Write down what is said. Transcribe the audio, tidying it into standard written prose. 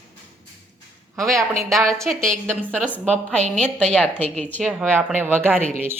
હવે આપણી દાળ છે તે એકદમ સરસ બફાઈને તૈયાર થઈ ગઈ છે. હવે આપણે વઘારી લઈશું.